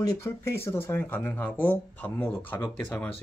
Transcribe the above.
Full face도 사용 가능하고 반모도 가볍게 사용할 수.